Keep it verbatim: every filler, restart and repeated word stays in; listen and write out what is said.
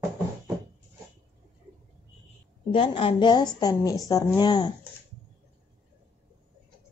Dan ada stand mixernya.